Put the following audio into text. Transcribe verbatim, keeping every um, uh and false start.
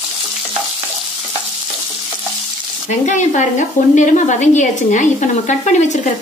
வெங்காயம் பாருங்க பொன்னிறமா வதங்கியாச்சுங்க. இப்ப நம்ம கட் பண்ணி வச்சிருக்கிற